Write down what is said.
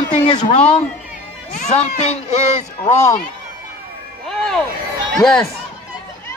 Something is wrong. Something is wrong. Yes.